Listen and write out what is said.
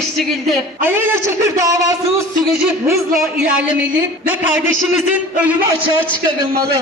Eleştirildi. Aleyna Çakır davasının süreci hızla ilerlemeli ve kardeşimizin ölümü açığa çıkarılmalı.